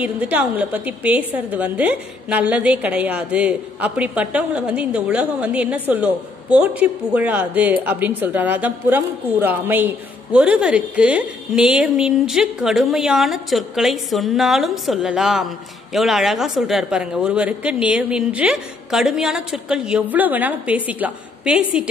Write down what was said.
இருந்துட்டு அவங்கள பத்தி பேசுறது வந்து நல்லதே கிடையாது. அப்படிப்பட்டவங்களை வந்து இந்த உலகம் வந்து என்ன சொல்லும், போற்றி புகழாது அப்படின்னு சொல்றாரு. அதான் புறம் கூறாமை. ஒருவருக்கு நேர் நின்று கடுமையான சொற்களை சொன்னாலும் சொல்லலாம். எவ்வளவு அழகா சொல்றாரு பாருங்க. ஒருவருக்கு நேர் நின்று கடுமையான சொற்கள் எவ்வளவு வேணாலும் பேசிக்கலாம். பேசிட்டு